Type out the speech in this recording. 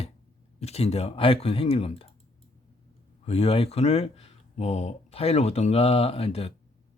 이렇게 이제 아이콘이 생기는 겁니다. 이 아이콘을 뭐 파일로 보던가 이제.